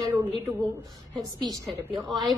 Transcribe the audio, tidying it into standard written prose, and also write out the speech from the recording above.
Only to go have speech therapy, or I.